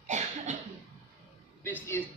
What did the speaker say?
This is